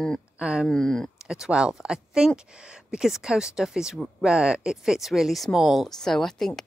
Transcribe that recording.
A 12. I think because Coast Stuff is it fits really small, so I think